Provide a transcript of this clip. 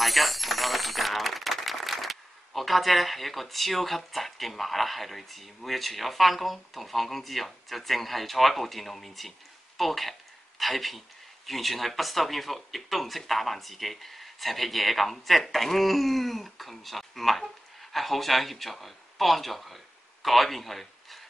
大家請多多指教。我家姐咧係一個超級宅嘅麻甩系女子，每日除咗返工同放工之外，就淨係坐喺部電腦面前煲劇、睇片，完全係不修邊幅，亦都唔識打扮自己，成撇嘢咁，即係頂佢唔順。唔係，係好想協助佢，幫助佢，改變佢。